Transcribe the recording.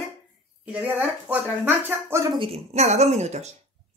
Y le voy a dar otra vez marcha, otro poquitín. Nada, 2 minutos.